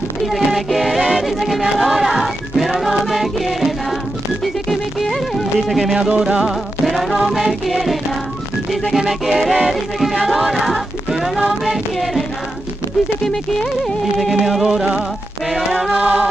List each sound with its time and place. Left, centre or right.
0.3 s music: centre
5.9 s music: centre
13.8 s music: centre
15.9 s music: centre